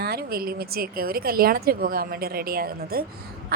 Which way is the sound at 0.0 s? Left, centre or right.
Right.